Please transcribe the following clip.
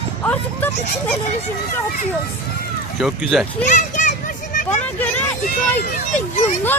Artık da bütün enerjimizi atıyoruz. Çok güzel. Bana göre 2 ay değil de yıllar.